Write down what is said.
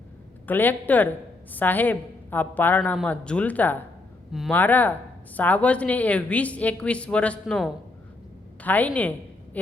Collector સાહેબ આ પારણામાં ઝૂલતા મારા સાવજને એ 20-21 વર્ષનો થાયને.